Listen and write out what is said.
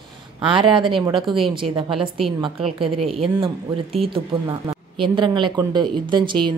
ആരാധനയെ മുടക്കുകയും ചെയ്ത ഫലസ്തീൻ മക്കൾക്കെതിരെ എന്നും ഒരു തീ തുപ്പുന്ന യന്ത്രങ്ങളെക്കൊണ്ട് യുദ്ധം ചെയ്യുന്ന.